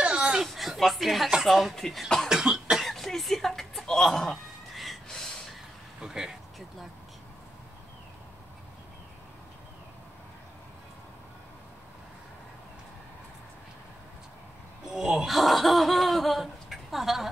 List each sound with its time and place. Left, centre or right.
0.0 s a sound: right
0.5 s chuckle: centre
1.4 s speech: centre
2.2 s cough: centre
2.8 s a sound: centre
5.0 s gasp: centre
5.9 s speech: centre
14.9 s grunt: centre
15.2 s laughter: centre